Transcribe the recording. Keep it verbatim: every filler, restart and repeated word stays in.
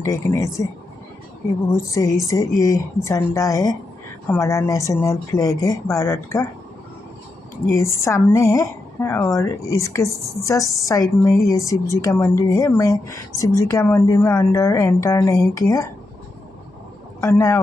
देखने से। ये बहुत सही से ये झंडा है, हमारा नेशनल फ्लैग है भारत का। ये सामने है और इसके जस्ट साइड में ये शिव जी का मंदिर है। मैं शिव जी का मंदिर में अंदर एंटर नहीं किया और ना।